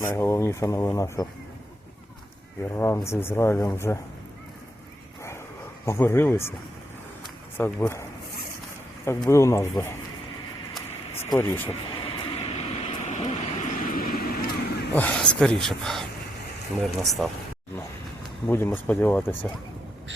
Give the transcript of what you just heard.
Найголовніша новина, що Іран з Ізраїлем вже помирилися. Так би і у нас би скоріше б. Ох, скоріше б мир настав. Ну, будемо сподіватися.